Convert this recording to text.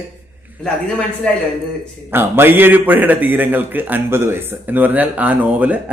അല്ല, അതിന് മനസ്സിലായില്ല എന്ത് ശരി. മയ്യഴിപ്പുഴയുടെ തീരങ്ങൾക്ക് 50 വയസ്സ് എന്ന് പറഞ്ഞാൽ ആ നോവല്.